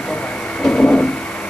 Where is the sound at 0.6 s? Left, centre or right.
Centre.